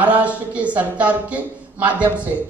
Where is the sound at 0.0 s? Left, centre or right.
Centre.